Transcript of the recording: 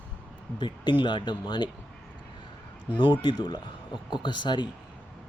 బెట్టింగ్లు ఆడడం మాని. నోటి దూల ఒక్కొక్కసారి.